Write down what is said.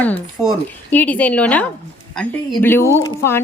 4. ఈ డిజైన్ లోనా? అంటే బ్లూ.